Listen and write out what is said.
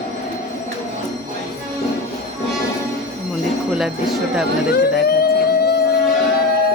মন্দির খোলার দৃশ্যটা আপনাদেরকে দেখাচ্ছি।